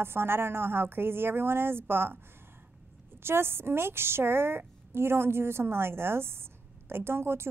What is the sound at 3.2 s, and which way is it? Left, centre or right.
A woman's voice, right.